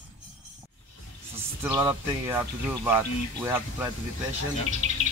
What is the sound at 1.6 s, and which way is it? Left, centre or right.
Speech, centre.